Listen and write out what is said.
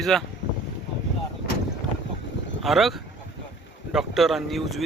Arag doctor आणि उजवी.